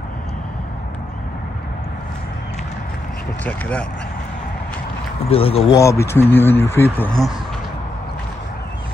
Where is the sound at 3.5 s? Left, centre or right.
Centre.